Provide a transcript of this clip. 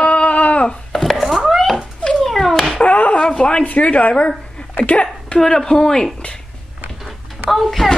Off. Ah, flying screwdriver. Get to the point. Okay.